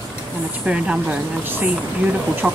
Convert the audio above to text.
And it's burnt umber, and you see beautiful chocolate.